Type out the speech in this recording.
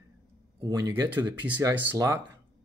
When you get to the PCI slot,